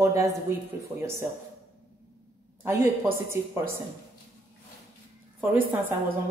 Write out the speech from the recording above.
Others the way you pray for yourself? Are you a positive person? For instance, I was on